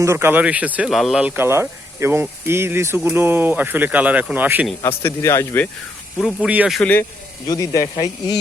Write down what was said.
সুন্দর কালার এসেছে, লাল লাল কালার। এবং এই লিচুগুলো আসলে কালার এখনো আসেনি, আস্তে ধীরে আসবে। পুরোপুরি আসলে যদি দেখাই, এই